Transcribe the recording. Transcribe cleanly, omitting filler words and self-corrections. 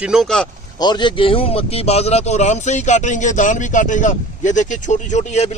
मशीनों का। और ये गेहूं, मक्की, बाजरा तो आराम से ही काटेंगे, धान भी काटेगा। ये देखिए छोटी छोटी है।